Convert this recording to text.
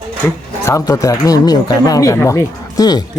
สามตัวแตกนี่มีโอกาสมากันบ่ มีครับมี ที่